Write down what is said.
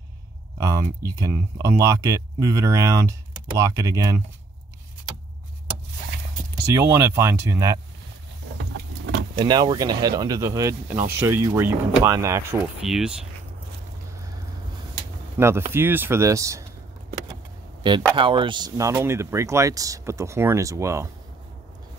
You can unlock it, move it around, lock it again. So you'll want to fine tune that. And now we're going to head under the hood and I'll show you where you can find the actual fuse. Now the fuse for this, it powers not only the brake lights, but the horn as well.